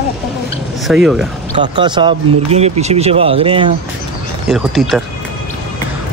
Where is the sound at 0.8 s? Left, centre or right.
Centre.